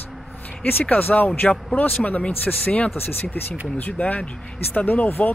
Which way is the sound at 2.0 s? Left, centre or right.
Left.